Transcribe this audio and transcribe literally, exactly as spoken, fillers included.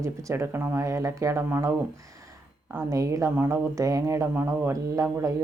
യോജിപ്പിച്ചെടുക്കണം. ആ ഏലക്കയുടെ മണവും ആ നെയ്യുടെ മണവും തേങ്ങയുടെ മണവും എല്ലാം കൂടെ.